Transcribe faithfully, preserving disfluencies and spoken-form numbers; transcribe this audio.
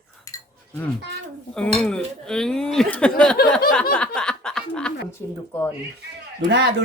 อืม อืมอืม ลองชิมดูก่อน ดูหน้าดู